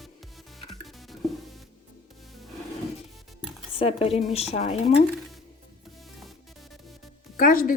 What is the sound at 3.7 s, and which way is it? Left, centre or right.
A woman's voice, centre.